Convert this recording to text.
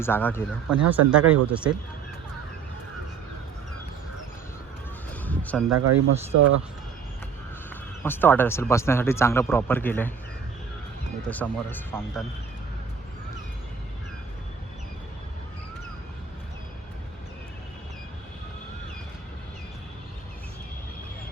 जागा केल्या, पण ह्या संध्याकाळी होत असेल. संध्याकाळी मस्त मस्त वाटत असेल बसण्यासाठी, चांगलं प्रॉपर केलं आहे. इथे समोरच फाउंटन.